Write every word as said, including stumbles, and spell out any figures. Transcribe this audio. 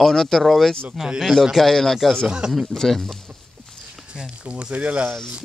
O no te robes Lo que hay en la lo que hay en la casa. Sí. Como sería la,